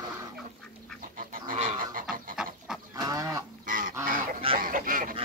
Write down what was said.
(no speech)